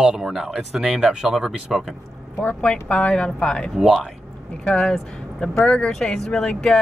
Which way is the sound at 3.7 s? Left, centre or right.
Centre.